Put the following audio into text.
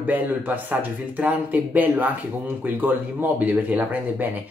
Bello il passaggio filtrante, bello anche comunque il gol di Immobile perché la prende bene.